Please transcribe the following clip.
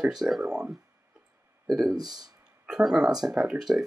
Patrick's Day, everyone. It is currently not St. Patrick's Day.